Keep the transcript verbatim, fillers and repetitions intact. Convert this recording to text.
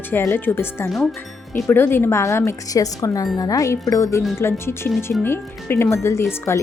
చేయాలో చూపిస్తాను. ఇప్పుడు దీన్ని బాగా మిక్స్ చేసుకున్నాం కదా. ఇప్పుడు దీంట్లోంచి చిన్ని చిన్ని పిండి ముద్దలు తీసుకోవాలి.